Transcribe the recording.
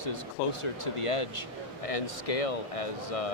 Closer to the edge and scale as